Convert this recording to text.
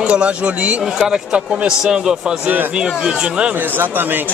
Nicolas Joly. Um cara que está começando a fazer vinho biodinâmico. Exatamente.